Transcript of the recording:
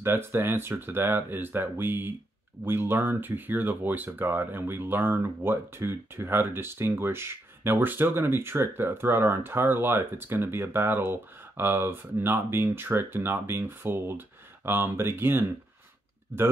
That's the answer to that, is that we learn to hear the voice of God, and we learn how to distinguish. Now, we're still going to be tricked throughout our entire life. It's going to be a battle of not being tricked and not being fooled. But again,